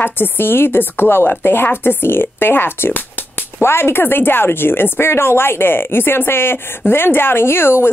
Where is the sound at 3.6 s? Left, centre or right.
Left.